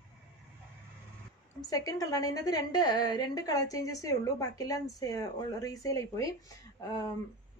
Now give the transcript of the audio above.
Second കളറാണ്. ഇതിനകത്ത് രണ്ട് കളർ ചേഞ്ചസേ ഉള്ളൂ, ബാക്കിയെല്ലാം റീസെയിലായി പോയി.